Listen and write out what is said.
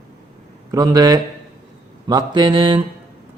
그런데 막대는